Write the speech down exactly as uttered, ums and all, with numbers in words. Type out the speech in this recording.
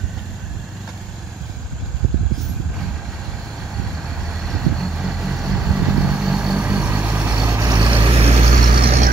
(no speech)